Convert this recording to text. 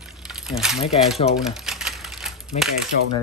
Nè, mấy cây xô nè, mấy cây xô này.